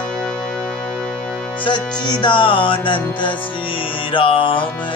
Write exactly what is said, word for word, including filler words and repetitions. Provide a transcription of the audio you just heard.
Sachidananda Shri Rama.